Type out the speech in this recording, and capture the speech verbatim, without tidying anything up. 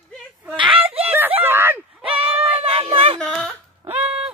Ah, desann! Eh, maman!